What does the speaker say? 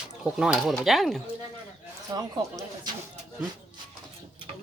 คกน้อยโพดบ่จ้างเนี่ย สองครกเลยก็สิ หึ